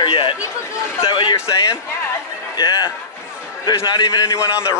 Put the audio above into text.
Yet. Is that what you're saying? Yeah. Yeah. There's not even anyone on the